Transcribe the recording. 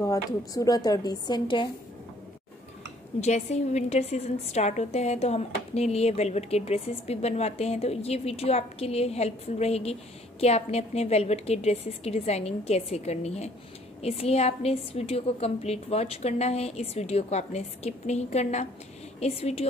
बहुत खूबसूरत और डिसेंट है। जैसे ही winter season start होता है तो हम अपने लिए वेलवेट के ड्रेसेस भी बनवाते हैं। तो ये वीडियो आपके लिए हेल्पफुल रहेगी कि आपने अपने वेलवेट के ड्रेसेस की डिज़ाइनिंग कैसे करनी है। इसलिए आपने इस वीडियो को कंप्लीट वॉच करना है, इस वीडियो को आपने स्किप नहीं करना। इस वीडियो।